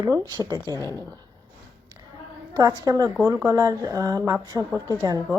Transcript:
চলুন সেটা জেনে নিই। তো আজকে আমরা গোল গলার মাপ সম্পর্কে জানব।